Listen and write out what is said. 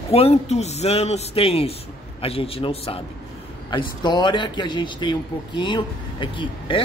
Quantos anos tem isso? A gente não sabe. A história que a gente tem um pouquinho é que